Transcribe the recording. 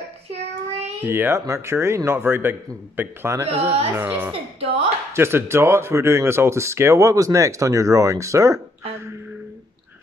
Mercury. Yeah, Mercury. Not very big planet, is it? No. It's just a dot. Just a dot. We're doing this all to scale. What was next on your drawing, sir?